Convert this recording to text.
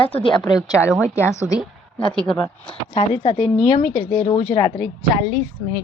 સુધી આ પ્રયોગ ચાલુ હોય ત્યાં સુધી નથી કરવા. સાથે સાથે નિયમિત રીતે રોજ રાત્રે 40 મિનિટ.